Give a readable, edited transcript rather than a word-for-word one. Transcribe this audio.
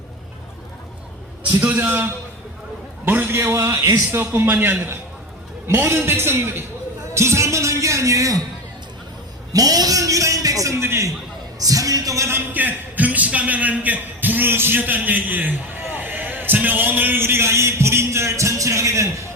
지도자 모르드개와 에스더뿐만이 아니라 모든 백성들이, 두 사람만 한 게 아니에요. 모든 유다인 백성들이 3일 동안 함께 금식하며 하나님께 부르짖었다는 얘기예요. 자매, 오늘 우리가 이 부림절 잔치를 하게 된